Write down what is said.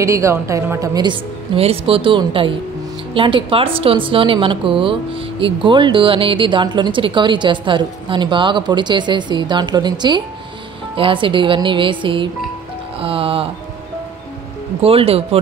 వేడిగా ఉంటాయి అన్నమాట, మెరిసిపోతూ ఉంటాయి. ఇలాంటి క్వార్ట్జ్ స్టోన్స్లోనే మనకు ఈ గోల్డ్ అనేది దాంట్లో నుంచి రికవరీ చేస్తారు. దాన్ని బాగా పొడి చేసేసి దాంట్లో నుంచి యాసిడ్ ఇవన్నీ వేసి గోల్డ్.